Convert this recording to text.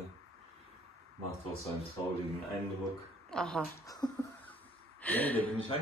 Macht auch so einen traurigen Eindruck. Aha. Nee, da bin ich.